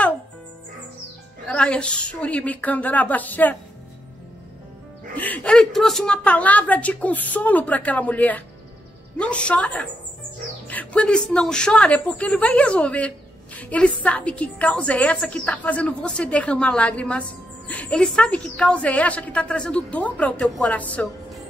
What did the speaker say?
Ele trouxe uma palavra de consolo para aquela mulher. Não chora. Quando ele não chora, é porque ele vai resolver. Ele sabe que causa é essa que está fazendo você derramar lágrimas. Ele sabe que causa é essa que está trazendo dor para o teu coração.